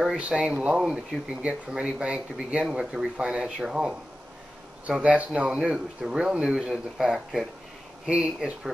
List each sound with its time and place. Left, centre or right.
0.4 s speech: centre